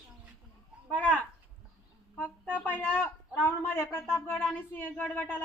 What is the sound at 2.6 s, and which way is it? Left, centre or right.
A woman's voice, left.